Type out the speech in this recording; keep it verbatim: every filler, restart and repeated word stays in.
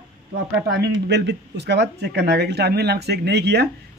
तो आपका timing belt भी उसके बाद चेक करना है। अगर टाइमिंग बेल्ट चेक नहीं किया।